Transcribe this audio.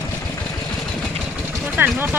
หัวสั่นหัวค